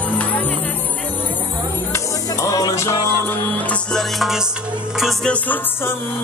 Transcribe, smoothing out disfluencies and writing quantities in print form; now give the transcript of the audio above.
Onajonim, izlaringiz ko'zga surtsam.